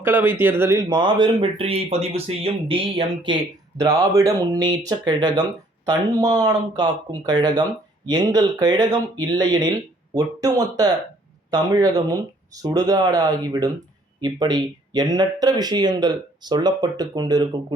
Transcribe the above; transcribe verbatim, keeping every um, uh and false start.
மக்களவைத் தேர்தலில் மாபெரும் வெற்றியை பதிவு செய்யும் டிஎம்கே திராவிட முன்னேற்ற கழகம், தன்மானம் காக்கும் கழகம். எங்கள் கழகம் இல்லையெனில் ஒட்டுமொத்த தமிழகமும் சுடுகாடாகிவிடும். இப்படி எண்ணற்ற விஷயங்கள் சொல்லப்பட்டு கொண்டிருக்க.